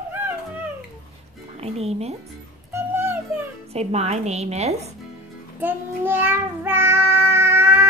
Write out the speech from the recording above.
My name is? Say, my name is? Danera.